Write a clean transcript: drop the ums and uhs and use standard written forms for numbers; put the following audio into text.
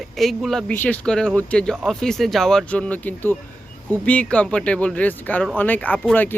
এইগুলা বিশেষ করে হচ্ছে যে অফিসে যাওয়ার জন্য কিন্তু খুবই কমফোর্টেবল ড্রেস, কারণ অনেক আপুরা।